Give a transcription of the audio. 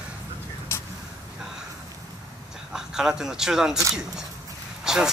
空手の中段突きです。中段突き。